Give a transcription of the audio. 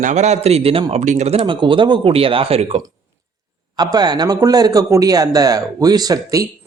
நவராத்திரி தினம் அப்படிங்கிறது நமக்கு உதவக்கூடியதாக இருக்கும். அப்ப நமக்குள்ள இருக்கக்கூடிய அந்த உயிர் சக்தி,